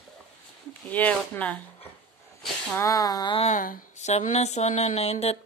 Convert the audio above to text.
ये उठना। हाँ, सबने सोने नहीं देते।